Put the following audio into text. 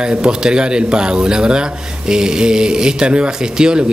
postergar el pago. La verdad, esta nueva gestión lo que